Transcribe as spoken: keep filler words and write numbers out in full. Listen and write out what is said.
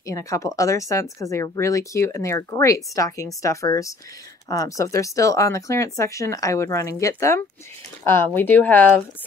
in a couple other scents because they are really cute and they are great stocking stuffers. Um, so if they're still on the clearance section, I would run and get them. Um, we do have